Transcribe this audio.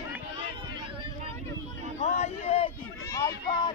Hai, Edi! Hai,